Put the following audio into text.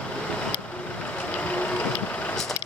(no speech)